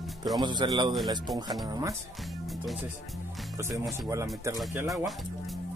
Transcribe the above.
Pero vamos a usar el lado de la esponja nada más. Entonces procedemos igual a meterlo aquí al agua.